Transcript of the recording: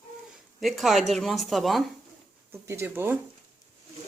Ve kaydırmaz taban. Bu biri bu.